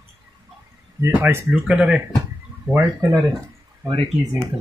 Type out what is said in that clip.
ये ice blue colour है, white colour है और एक ये जिंक कलर।